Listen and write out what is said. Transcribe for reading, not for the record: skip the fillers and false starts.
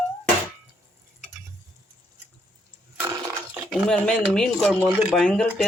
உண்மையாலுமே இந்த மீன் குழம்பு வந்து பயங்கர.